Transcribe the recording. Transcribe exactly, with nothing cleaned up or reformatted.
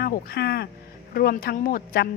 หกห้า รวมทั้งหมดจำ